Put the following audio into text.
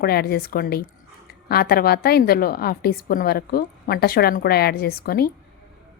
కూడా యాడ్ చేసుకోండి. ఆ తర్వాత ఇందులో half tea spoon వరకు వంట సోడాను కూడా యాడ్ చేసుకొని.